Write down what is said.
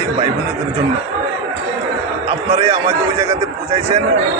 ভাই বোনদের জন্য। আপনারাই আমাকে ওই জায়গাতে পৌঁছাইছেন।